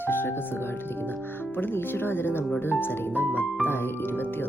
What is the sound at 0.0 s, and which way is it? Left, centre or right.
Music, left.